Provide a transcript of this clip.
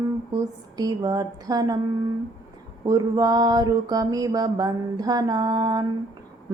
పుష్టివర్ధనం ఉర్వారుకమివ బంధనాన్.